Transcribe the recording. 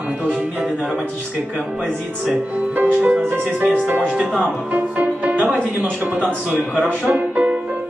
Это очень медленная романтическая композиция. Приглашаю, у нас здесь есть место, можете там. Давайте немножко потанцуем, хорошо?